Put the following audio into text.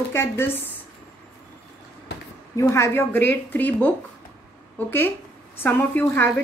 Look at this. You have your grade 3 book. Okay. Some of you have it.